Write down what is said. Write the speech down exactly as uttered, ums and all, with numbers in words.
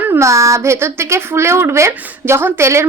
ভেতর থেকে ফুলে উঠবে, যখন তেলের।